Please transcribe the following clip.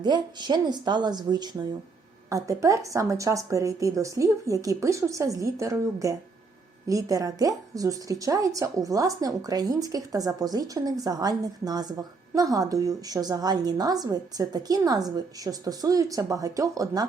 Ґ ще не стала звичною. А тепер саме час перейти до слів, які пишуться з літерою Ґ. Літера Ґ зустрічається у власне українських та запозичених загальних назвах. Нагадую, що загальні назви – це такі назви, що стосуються багатьох однакових.